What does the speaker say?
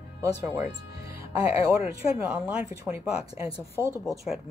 Lost for words. I ordered a treadmill online for 20 bucks, and it's a foldable treadmill.